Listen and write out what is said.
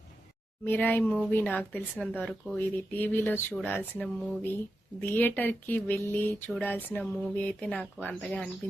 Mirai movie నాకు తెలిసినంత వరకు ఇది టీవీలో చూడాల్సిన మూవీ, థియేటర్కి వెళ్ళి చూడాల్సిన మూవీ అయితే నాకు అంతగా అనిపించింది.